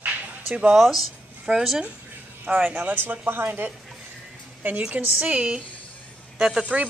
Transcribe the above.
Two balls, frozen. All right, now let's look behind it. And you can see that the three